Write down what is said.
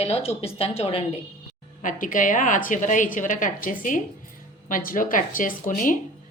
చూపిస్తాను చూడండి. అరటికాయ ఆ చివర ఈ చివర కట్ చేసి మధ్యలో కట్ చేసుకుని.